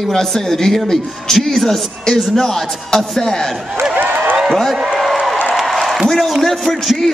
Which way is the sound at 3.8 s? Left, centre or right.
Right.